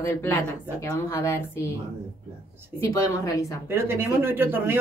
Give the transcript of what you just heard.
Del Plata, así que vamos a ver si podemos realizarlo. Pero tenemos nuestro torneo.